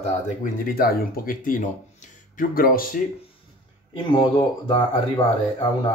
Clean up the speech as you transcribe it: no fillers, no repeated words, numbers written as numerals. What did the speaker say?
Patate, quindi li taglio un pochettino più grossi in modo da arrivare a una